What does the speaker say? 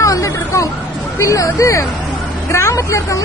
வந்துட்டு இருக்கோம். இது கிராமத்துல இருக்கவங்க.